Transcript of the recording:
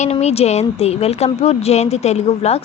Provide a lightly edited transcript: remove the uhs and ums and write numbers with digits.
నేను మీ Jayanthi. Welcome to Jayanthi Telugu vlogs.